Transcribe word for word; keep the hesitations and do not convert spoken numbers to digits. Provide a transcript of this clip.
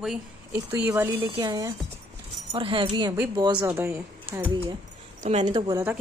वही एक तो ये वाली लेके आए हैं और हैवी है भाई, बहुत ज़्यादा है, हैवी है। तो मैंने तो बोला था।